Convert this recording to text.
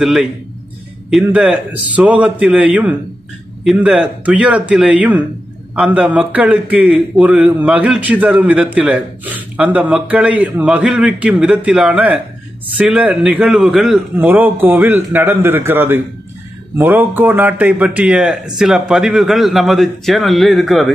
இல்லை. இந்த சோகத்திலேயும் இந்த துயரத்திலேயும் அந்த மக்களுக்கு ஒரு மகிழ்ச்சி தரும் விதத்தில், அந்த மக்களை மகிழ்விக்கும் விதத்திலான சில நிகழ்வுகள் மொரோக்கோவில் நடந்திருக்கிறது. மொரோக்கோ நாட்டை பற்றிய சில பதிவுகள் நமது சேனலில் இருக்கிறது.